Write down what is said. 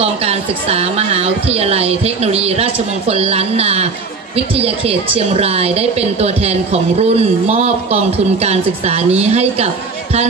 กองการศึกษามหาวิทยาลัยเทคโนโลยีราชมงคลล้านนา วิทยาเขตเชียงรายได้เป็นตัวแทนของรุ่นมอบกองทุนการศึกษานี้ให้กับท่าน